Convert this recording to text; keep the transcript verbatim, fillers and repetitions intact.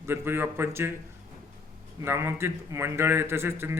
गणपती बाप्पांचे नामांकित मंडळ आहे. तसेच त्यांनी.